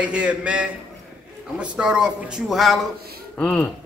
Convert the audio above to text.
Here, man. I'm gonna start off with you, Hollow.